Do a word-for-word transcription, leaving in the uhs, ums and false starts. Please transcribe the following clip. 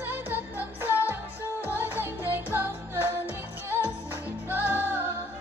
Sẽ thật đậm sâu, mối tình này không cần ý nghĩa gì đâu.